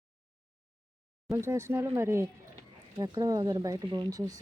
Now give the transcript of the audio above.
చేసిన వాళ్ళు మరి ఎక్కడో బయట భోంచేసి.